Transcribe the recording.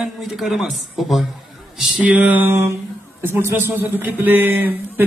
Ani, uite că a rămas. Opa. Și îți mulțumesc frumos pentru clipele.